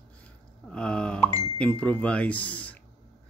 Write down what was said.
Improvise.